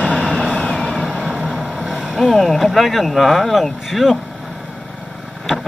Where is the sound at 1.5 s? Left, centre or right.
Centre.